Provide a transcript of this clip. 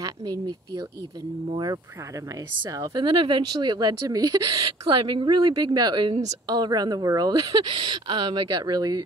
That made me feel even more proud of myself. And then eventually it led to me climbing really big mountains all around the world. I got really